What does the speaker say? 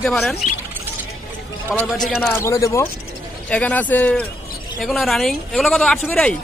পারেন। পলাশ ভাই ঠিকানা বলে দেবো। এখানে আছে এগুলো রানিং, এগুলো কত? 800 করে?